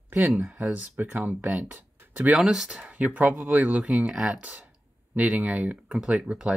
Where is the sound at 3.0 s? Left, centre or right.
Right.